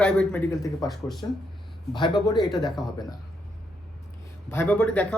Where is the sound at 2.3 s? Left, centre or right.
Centre.